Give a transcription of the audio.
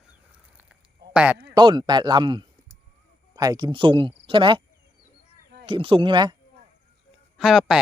8 ต้น 8 ลำ ไผ่กิมซุงใช่ไหม กิมซุงใช่ไหม ให้มา